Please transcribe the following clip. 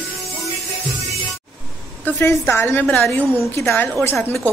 तो फ्रेंड्स दाल मैं बना रही हूँ मूंग की दाल और साथ में।